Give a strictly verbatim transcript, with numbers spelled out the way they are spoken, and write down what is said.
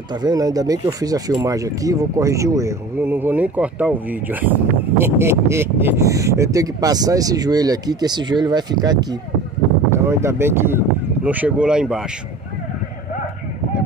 Tá vendo? Ainda bem que eu fiz a filmagem aqui, vou corrigir o erro, viu? Não vou nem cortar o vídeo. Eu tenho que passar esse joelho aqui, que esse joelho vai ficar aqui. Então ainda bem que não chegou lá embaixo. É